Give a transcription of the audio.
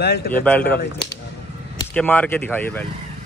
ये बेल्ट का इसके मार के दिखाइए बेल्ट।